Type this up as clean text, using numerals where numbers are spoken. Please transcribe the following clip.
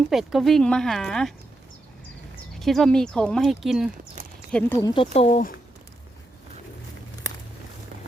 เป็ดก็วิ่งมาหา คิดว่ามีของมาให้กิน เห็นถุงโตๆ